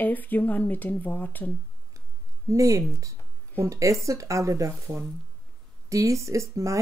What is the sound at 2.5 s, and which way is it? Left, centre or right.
Speech, right.